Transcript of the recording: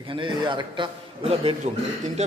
এখানে এই আরেকটা, এগুলো বেডরুম, এই তিনটা।